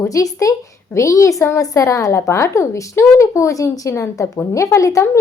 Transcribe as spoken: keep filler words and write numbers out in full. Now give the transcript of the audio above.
పూజిస్తే వెయ్యి సంవత్సరాల పాటు విష్ణువుని పూజించినంత పుణ్య ఫలితం.